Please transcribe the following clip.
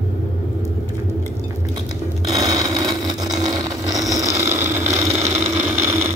(no speech)